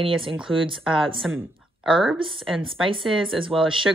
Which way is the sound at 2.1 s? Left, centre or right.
Right.